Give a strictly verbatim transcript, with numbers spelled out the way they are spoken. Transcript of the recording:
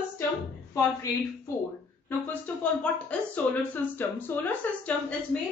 System for grade four. Now first of all, what is solar system? Solar system is made